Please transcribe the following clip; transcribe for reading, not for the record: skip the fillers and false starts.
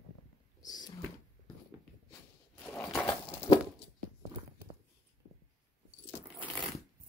So.